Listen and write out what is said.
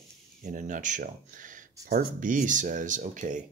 in a nutshell. Part B says, okay,